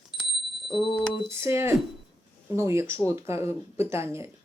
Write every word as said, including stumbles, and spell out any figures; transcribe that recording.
О, це, ну, якщо от ка- питання,